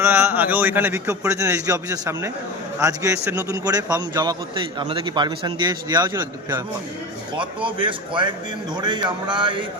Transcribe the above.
আপনারা আগেও এখানে বিক্ষোভ করেছেন এসডি অফিসের সামনে, আজকে এসেছেন নতুন করে ফর্ম জমা করতে, আপনাদের কি পারমিশন দিয়ে দেওয়া হয়েছিল? গত বেশ কয়েকদিন ধরেই আমরা এই